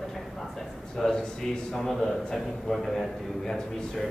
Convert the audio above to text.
The technical aspects. So as you see, some of the technical work that we had to do, we had to research.